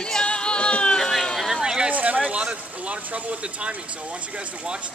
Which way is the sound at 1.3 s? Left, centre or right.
Centre.